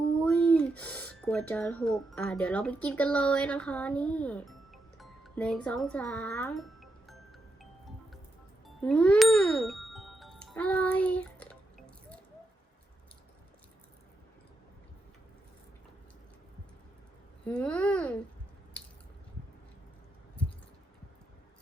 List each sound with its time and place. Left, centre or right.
0.2 s speech: centre
7.6 s music: centre
17.4 s speech: centre